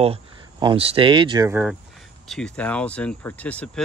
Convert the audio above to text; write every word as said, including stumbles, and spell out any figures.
On stage, over two thousand participants.